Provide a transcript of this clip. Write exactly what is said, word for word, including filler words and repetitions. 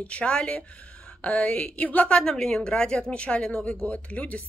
Отмечали. И в блокадном Ленинграде отмечали Новый год. Люди.